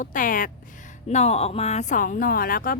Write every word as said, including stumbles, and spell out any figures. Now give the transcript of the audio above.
แตก หน่อออกมาสองหน่อแล้วก็